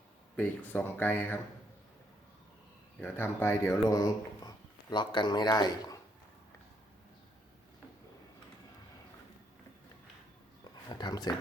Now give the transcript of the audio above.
ปีกส่องไกลครับ เดี๋ยวทำไปเดี๋ยวลง ล็อกกันไม่ได้ ทำเสร็จ